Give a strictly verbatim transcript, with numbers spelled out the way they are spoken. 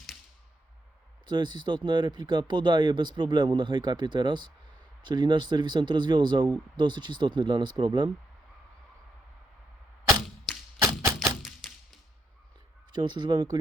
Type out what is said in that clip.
Co jest istotne, replika podaje bez problemu na high capie teraz, czyli nasz serwisant rozwiązał dosyć istotny dla nas problem. Wciąż używamy.